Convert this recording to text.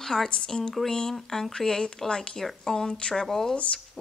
Hearts in green and create like your own trebles.